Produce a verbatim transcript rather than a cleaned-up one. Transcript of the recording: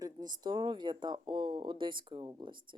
Придністров'я та Одеської області.